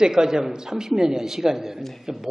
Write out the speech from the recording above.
때까지 하면 30년이라는 시간이잖아요. 네.